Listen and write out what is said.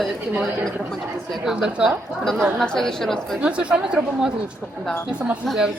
Такий маленький мікрофончик для цієї камери. До цього? На следующий раз. Ну, це що ми зробимо озвучку? Да. Я сама собі.